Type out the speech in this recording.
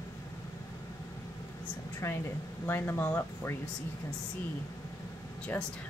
So I'm trying to line them all up for you so you can see just